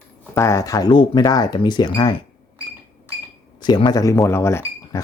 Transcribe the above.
แต่ถ่ายรูปไม่ได้แต่มีเสียงให้ เสียงมาจากรีโมทเราอะแหละนะ